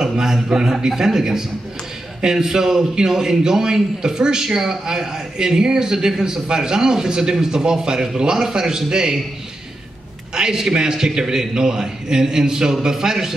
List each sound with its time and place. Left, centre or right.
0.0 s a man's voice: centre
10.3 s a man's voice: centre